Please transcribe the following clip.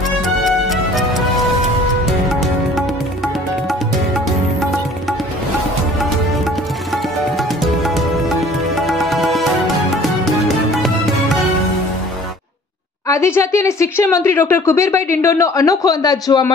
આદિજાતિ અને શિક્ષણ મંત્રી ડોક્ટર કુબેરભાઈ ડિંડોરનો અનોખો અંદાજ જોવા.